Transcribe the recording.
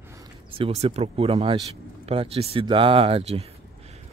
Se você procura mais praticidade,